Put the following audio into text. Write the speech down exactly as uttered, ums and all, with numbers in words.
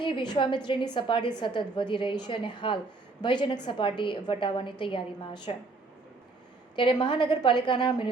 વિશ્વામિત્રીની સપાટી સતત વધી રહી છે અને હાલ ભયજનક સપાટી વટાવવાની તૈયારીમાં છે, ત્યારે મહાનગરપાલિકાના.